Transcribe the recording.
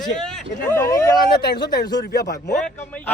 છે, એટલે દરેક જણાને 300 300 રૂપિયા ભાગમાં.